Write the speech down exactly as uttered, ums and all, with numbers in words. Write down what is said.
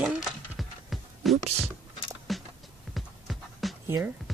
Oops. Here.